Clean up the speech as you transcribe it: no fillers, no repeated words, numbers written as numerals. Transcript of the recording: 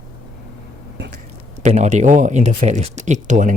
เป็น Audio Interface อีกตัวหนึ่ง